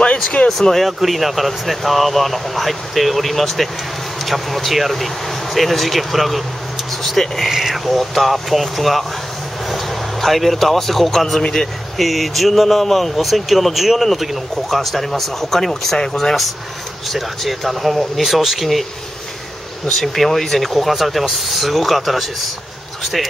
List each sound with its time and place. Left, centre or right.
0.0 s a sound: left
0.5 s speech: centre
0.8 s speech: centre
10.2 s speech: centre
12.0 s speech: centre
17.1 s speech: centre
19.9 s speech: centre